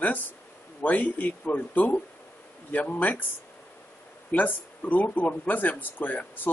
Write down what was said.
Is y equal to mx plus root 1 plus m square. So